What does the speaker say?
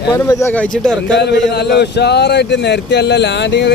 വെച്ചാ കഴിച്ചിട്ട് ഇറക്കാനും നല്ല ഉഷാറായിട്ട് നിരത്തി അല്ല ലാൻഡിങ്.